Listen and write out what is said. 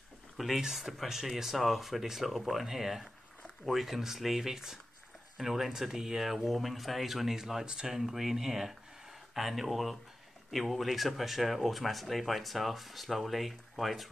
Release the pressure yourself with this little button here, or you can just leave it and it will enter the warming phase when these lights turn green here, and it will release the pressure automatically by itself, slowly, while it's